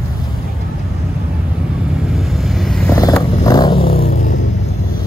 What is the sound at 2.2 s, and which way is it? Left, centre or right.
Vehicle, centre.